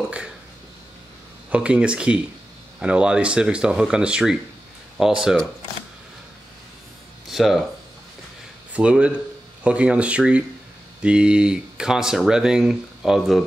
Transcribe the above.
Hooking is key. I know a lot of these Civics don't hook on the street also. So, fluid, hooking on the street, the constant revving of the